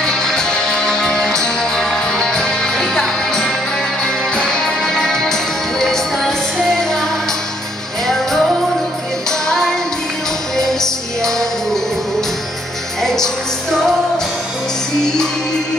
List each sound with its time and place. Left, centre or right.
0.0 s music: centre
8.1 s music: centre
9.5 s music: centre
13.0 s music: centre